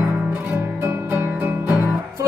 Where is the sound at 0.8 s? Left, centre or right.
Right.